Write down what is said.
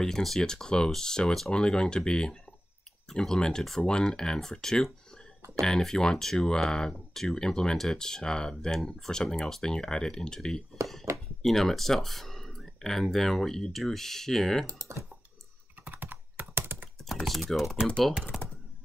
You can see it's closed, so it's only going to be implemented for 1 and for 2. And if you want to implement it then for something else, then you add it into the enum itself. And then what you do here is you go impl.